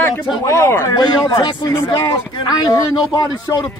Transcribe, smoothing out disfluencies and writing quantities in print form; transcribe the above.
The way y'all tackling them guys, I ain't hear nobody show the.